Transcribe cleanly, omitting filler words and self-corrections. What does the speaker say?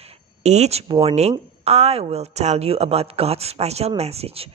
Each morning, I will tell you about God's special message.